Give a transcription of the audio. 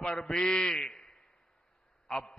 पर भी अब।